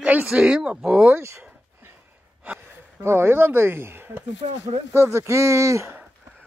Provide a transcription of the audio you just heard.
Cá em cima, pois. Oh, e onde aí? Todos aqui.